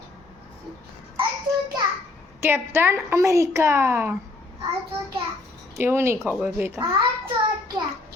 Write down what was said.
Captain America. એવું નહીં ખબર બેટા.